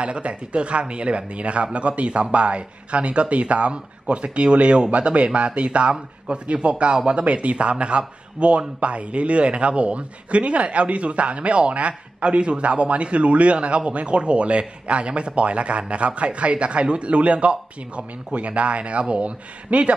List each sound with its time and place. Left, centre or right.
0.0 s a man's voice: right